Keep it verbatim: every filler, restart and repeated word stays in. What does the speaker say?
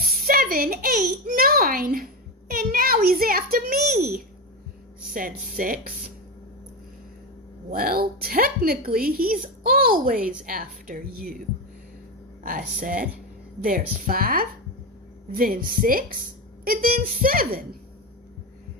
Seven, eight, nine, and now he's after me, said Six. Well, technically, he's always after you, I said. There's five, then six, and then seven.